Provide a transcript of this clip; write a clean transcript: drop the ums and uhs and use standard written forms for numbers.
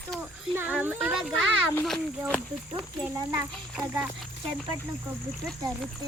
ಇವಾಗ ಅಮ್ಮಂಗೆ ಹೋಗ್ಬಿಟ್ಟು ಕೇಳೋಣ. ಇವಾಗ ಚನ್ನಪಟ್ಟಣಕ್ಕೆ ಹೋಗ್ಬಿಟ್ಟು ತರುತ್ತೆ.